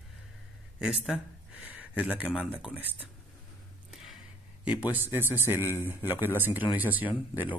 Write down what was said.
Esta es la que manda con esta. Y pues ese es lo que es la sincronización de lo